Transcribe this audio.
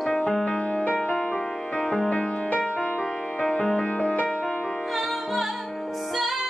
I was.